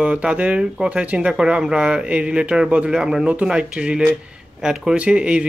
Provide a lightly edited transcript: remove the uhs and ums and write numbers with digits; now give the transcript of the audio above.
তাদের কথায় চিন্তা করে আমরা এই রিলেটার বদলে আমরা নতুন আরেকটি রিলে অ্যাড করেছি। এই